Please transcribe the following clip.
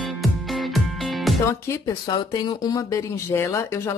Então aqui, pessoal, eu tenho uma berinjela, eu já